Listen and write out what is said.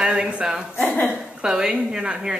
I think so. Chloe, you're not here.